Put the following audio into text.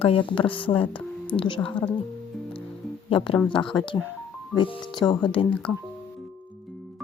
Як браслет, дуже гарний. Я прям в захваті від цього годинника.